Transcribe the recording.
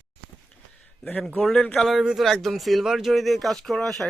দেখেন গোল্ডেন কালারের ভিতরে একদম সিলভার জরি দিয়ে কাজ করা।